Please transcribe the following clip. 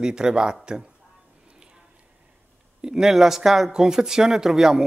Di 3 watt. Nella confezione troviamo